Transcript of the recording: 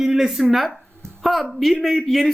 Yenilesinler. Ha bilmeyip yeni.